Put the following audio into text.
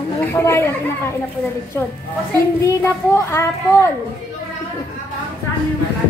Yung kawayan, kinakain na po na lechon. Hindi na po apple.